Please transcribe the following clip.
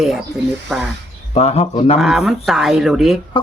ดซั่นเด้ปลา ปลาเฮาก็นำ ปลามันตายแล้วเด้ เฮา